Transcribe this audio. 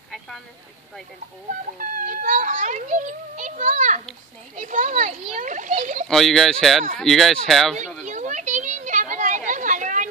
I found this like an old. Hey, Bella, you were taking. Oh, you guys have. You were taking a nap and I had a letter on.